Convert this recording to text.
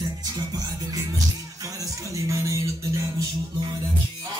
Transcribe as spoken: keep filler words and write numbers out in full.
Scrapper at the big machine. Father Scully, man, I look the dog, we shoot no other tree.